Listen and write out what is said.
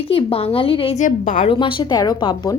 কি বাঙালির এই যে 12 মাসে 13 পার্বণ।